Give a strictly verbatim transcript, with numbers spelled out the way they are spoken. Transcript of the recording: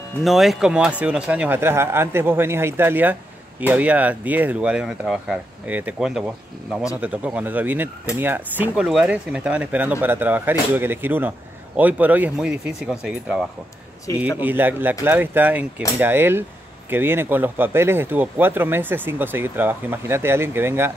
No es como hace unos años atrás. Antes vos venías a Italia y había diez lugares donde trabajar. Eh, te cuento, vos no, vos no te tocó. Cuando yo vine tenía cinco lugares y me estaban esperando para trabajar y tuve que elegir uno. Hoy por hoy es muy difícil conseguir trabajo. Sí, y y la, la clave está en que, mira, él que viene con los papeles estuvo cuatro meses sin conseguir trabajo. Imagínate a alguien que venga.